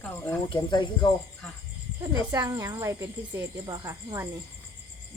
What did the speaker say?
เก่าค่ะ โอ้เขียนใส่คือเก่า ค่ะ เพิ่นได้สั่งหยังไว้เป็นพิเศษอยู่บ่ค่ะงวดนี้